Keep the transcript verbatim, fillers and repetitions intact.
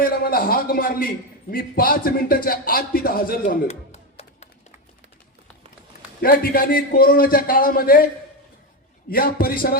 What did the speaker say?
वेळेला मला हाक मारली, मी पाच मिनिटाच्या आत तिथं हजर झालो. त्या ठिकाणी कोरोनाच्या काळामध्ये या परिसरात.